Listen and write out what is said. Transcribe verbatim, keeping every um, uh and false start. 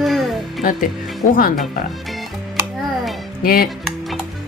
だってご飯だから。ね。